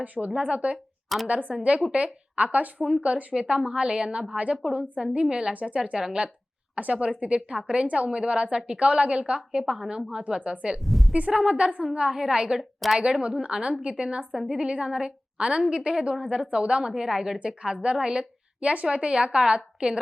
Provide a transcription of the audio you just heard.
शोधला जातोय. आमदार संजय कुटे, आकाश फुंडकर, श्वेता महाले यांना भाजपकडून संधी मिळेल अशा चर्चा रंगल्यात. अशा परिस्थितीत ठाकरेंच्या उमेदवाराचा टिकाव लागेल का हे पाहणं महत्वाचं असेल. तिसरा मतदारसंघ आहे रायगड. रायगडमधून अनंत गीतेंना संधी दिली जाणार आहे. अनंत गीते हे 2014 मध्ये रायगडचे खासदार राहिलेत. याशिवाय ते या काळात केंद्र